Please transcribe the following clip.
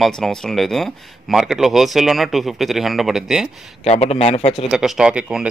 అమ్మాల్సిన అవసరం లేదు. మార్కెట్లో హోల్సేల్లోనే 250-300 పడుద్ది. కాబట్టి మ్యానుఫ్యాక్చర్ దగ్గర స్టాక్ ఎక్కువ ఉండే.